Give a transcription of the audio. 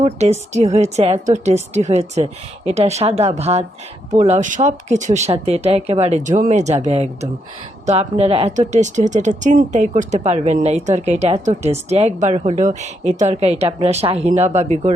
Tasty হয়েছে, এত tasty হয়েছে। এটা সাদা ভাত, পোলাও সব কিছুর সাথে এটা একেবারে জমে যাবে একদম। তো আপনারা এত টেস্টি হয়েছে এটা চিন্তাই করতে পারবেন না। এই তরকারিটা এত টেস্টি, একবার হলেও এই তরকারিটা আপনারা শাহী নবাবী।